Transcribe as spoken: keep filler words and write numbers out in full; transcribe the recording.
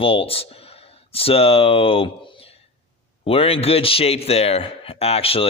Volts. So we're in good shape there, actually.